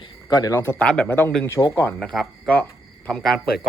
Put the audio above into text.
ก็เดี๋ยวลองสตาร์ทแบบไม่ต้องดึงโช้คก่อนนะครับ ก็ทำการเปิด